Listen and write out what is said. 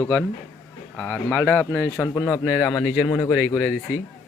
দোকান। আর মালটা আপনার সম্পূর্ণ আপনার আমার নিজের মনে করে এই করে দিছি।